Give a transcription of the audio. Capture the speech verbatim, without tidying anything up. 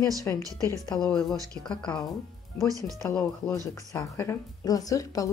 Смешиваем четыре столовые ложки какао, восемь столовых ложек сахара. Глазурь получится.